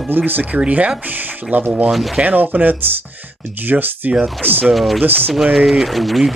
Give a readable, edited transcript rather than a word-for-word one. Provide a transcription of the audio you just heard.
Blue security hatch, level 1. Can't open it just yet, so this way we